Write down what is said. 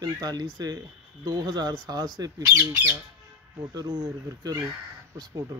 45 से 2007 से PTI का वोटर हूँ और वर्कर हूँ और सपोर्टर।